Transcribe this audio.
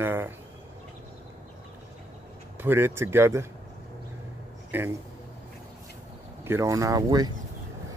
Put it together and get on our way.